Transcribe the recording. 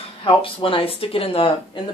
Helps when I stick it in the